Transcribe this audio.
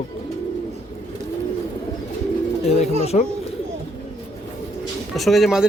এই দেখেন দর্শক, দর্শক এই যে মাদির।